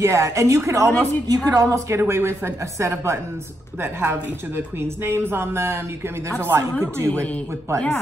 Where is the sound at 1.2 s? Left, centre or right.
Right.